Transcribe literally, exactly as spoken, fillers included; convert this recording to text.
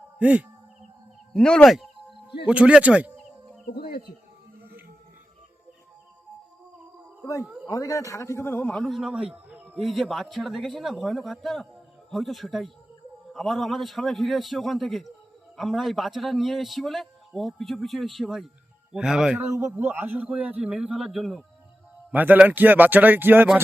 এই ইন্নামুল ভাই, ও চলে যাচ্ছে ভাই। ও কোথায় যাচ্ছে? এ ভাই, আমাদের এখানে থাকা ঠিক হবে না, ও মানুষ না ভাই। এই যে বাচ্চাটা দেখেছে না ভয়ানক আত্মা, হয়তো সেটাই আবারও আমাদের সামনে ফিরে এসেছে ওখান থেকে। আমরা এই বাচ্চাটা নিয়ে এসেছি বলে ও পিছু পিছু এসেছে ভাই। ও হ্যাঁ ভাই। বাচ্চাটার উপর পুরো আসর করে আছে মেরে ফেলার জন্য। ভাই তাহলে এখন কি হয়, বাচ্চাটাকে কি হয়?